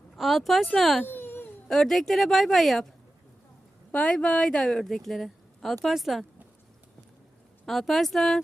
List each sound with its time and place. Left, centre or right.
0.2 s speech: centre
1.0 s a sound: left
1.6 s speech: centre
3.9 s speech: centre
7.6 s speech: centre